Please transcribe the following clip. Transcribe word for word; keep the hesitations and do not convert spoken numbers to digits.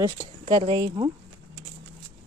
कर रही हूँ।